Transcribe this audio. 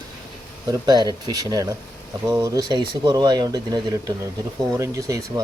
ഒരു പാരറ്റ് ഫിഷിനാണ്. അപ്പോൾ ഒരു സൈസ് കുറവായതുകൊണ്ട് ഇതിനെതിലിട്ടുന്നത്. ഇതൊരു 4 ഇഞ്ച് സൈസ്.